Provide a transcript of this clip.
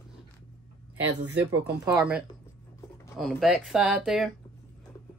Has a zipper compartment on the back side there.